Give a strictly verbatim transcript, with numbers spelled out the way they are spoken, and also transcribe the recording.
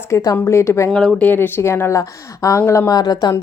Complete പെങ്ങളെ കുട്ടിയെ രക്ഷിക്കാനുള്ള ആങ്ങളമാരുടെ തന്ത്ര.